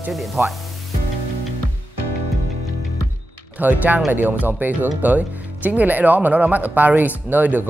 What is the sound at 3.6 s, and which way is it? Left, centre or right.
Speech, right.